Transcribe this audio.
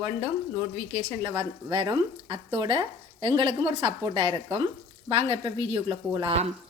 ஒன்றும் நோட்டிஃபிகேஷனில் வரும். அத்தோட எங்களுக்கும் ஒரு சப்போர்ட்டாக இருக்கும். வாங்க இப்போ வீடியோக்குள்ளே போகலாம்.